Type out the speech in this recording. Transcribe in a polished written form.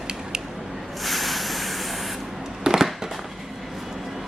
(no speech)